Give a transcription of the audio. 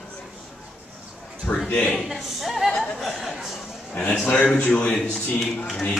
Per day. And that's Larry Maggiulli and his team, and they